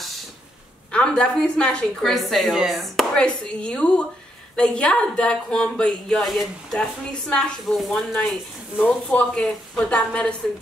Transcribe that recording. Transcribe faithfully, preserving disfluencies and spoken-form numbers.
I'm definitely smashing Chris. Chris Sales. Yeah. Chris, you, like, yeah, that one, but yeah, you're definitely smashable one night. No talking, put that medicine.